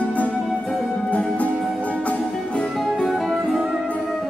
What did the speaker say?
(no speech)